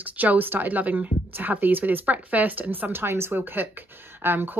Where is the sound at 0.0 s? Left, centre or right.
Right.